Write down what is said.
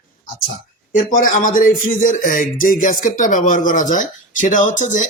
আচ্ছা, এরপরে আমাদের এই ফ্রিজের যে গ্যাসকেটটা ব্যবহার করা যায় সেটা হচ্ছে যে